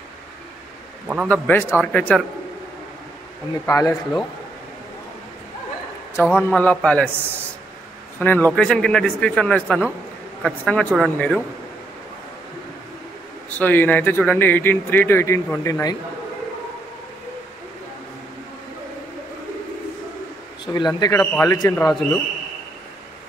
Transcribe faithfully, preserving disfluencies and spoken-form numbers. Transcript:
One of the best architecture ఉంది ప్యాలెస్లో, చౌహాన్ మల్లా ప్యాలెస్. సో నేను లొకేషన్ కింద డిస్క్రిప్షన్లో ఇస్తాను, ఖచ్చితంగా చూడండి మీరు. సో ఈయనైతే చూడండి eighteen three to eighteen twenty nine. So వీళ్ళంతా ఇక్కడ పాలించిన రాజులు.